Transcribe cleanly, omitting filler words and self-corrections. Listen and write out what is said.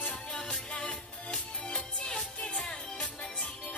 전혀 몰라. 눈치 없게 장난만 치는.